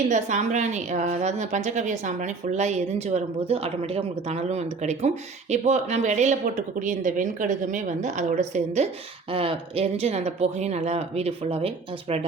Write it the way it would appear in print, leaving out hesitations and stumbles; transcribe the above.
இந்த சாம்பிராணி, அதாவது இந்த பஞ்சகவ்ய சாம்பிராணி ஃபுல்லாக எரிஞ்சு வரும்போது ஆட்டோமேட்டிக்காக உங்களுக்கு தணலும் வந்து கிடைக்கும். இப்போது நம்ம இடையில போட்டுக்கக்கூடிய இந்த வெண்கடுகுமே வந்து அதோடு சேர்ந்து எரிஞ்சு அந்த புகையும் நல்லா வீடு ஃபுல்லாகவே ஸ்ப்ரெட்.